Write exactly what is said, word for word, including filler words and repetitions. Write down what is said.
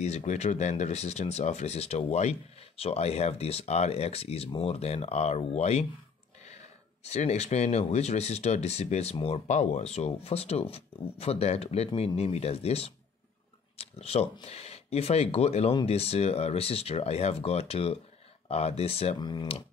Is greater than the resistance of resistor Y. So I have this R X is more than R Y. Second, explain which resistor dissipates more power. So first of, for that, let me name it as this. So if I go along this uh, resistor, I have got uh, uh, this um,